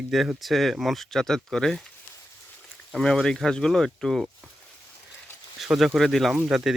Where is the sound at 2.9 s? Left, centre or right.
Centre.